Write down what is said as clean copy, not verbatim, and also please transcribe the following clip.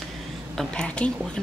Unpacking, organizing.